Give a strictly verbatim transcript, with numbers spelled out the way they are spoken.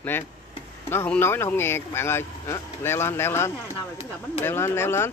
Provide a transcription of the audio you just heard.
Nè, nó không nói nó không nghe các bạn ơi. Đó, leo lên, leo lên. Leo lên, leo lên.